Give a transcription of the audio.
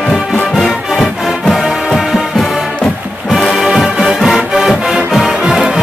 (no speech)